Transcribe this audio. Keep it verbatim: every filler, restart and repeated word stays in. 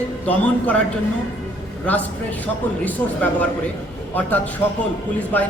দমন করার জন্য রাষ্ট্রের সকল রিসোর্স ব্যবহার করে, অর্থাৎ সকল পুলিশ বাহিনী।